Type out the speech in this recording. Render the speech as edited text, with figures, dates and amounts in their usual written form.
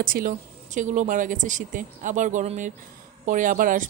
ছিল, সেগুলো মারা গেছে শীতে, আবার গরমের পরে আবার আসবে।